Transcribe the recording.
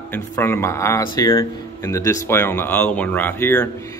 In front of my eyes here, and the display on the other one right here.